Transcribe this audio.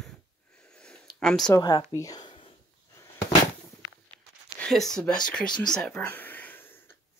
I'm so happy. It's the best Christmas ever.